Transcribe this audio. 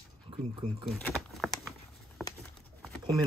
くんくんくん。ポメ。